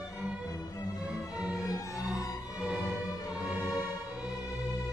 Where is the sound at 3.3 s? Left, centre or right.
Centre.